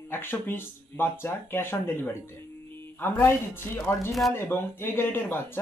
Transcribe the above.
100 piece বাচ্চা cash on ডেলিভারিতে। আমরাই দিচ্ছি অরিজিনাল এবং এ গ্রেডের বাচ্চা।